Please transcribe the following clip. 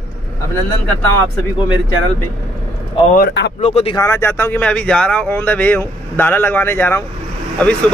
अभिनंदन करता हूं आप सभी को मेरे चैनल पे। और आप लोग को दिखाना चाहता हूं कि मैं अभी जा रहा हूं, on the way हूं, डाला लगवाने जा रहा हूं। अभी सुबह।